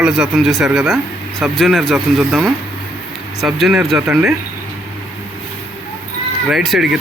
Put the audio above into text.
జతను చూశారు కదా, sub junior జతను చూద్దాము. సబ్ జూనియర్ జత అండి. Right side.